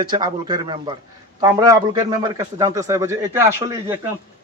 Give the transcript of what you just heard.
আবুল খায়ের member. তো আমরা আবুল খায়ের মেম্বারের কাছে জানতে চাইবো যে এটা আসলে যে একটা